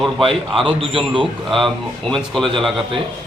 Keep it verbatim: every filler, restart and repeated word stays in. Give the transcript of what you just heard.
খবর পাই আরও দুজন লোক ওমেন্স কলেজ এলাকাতে।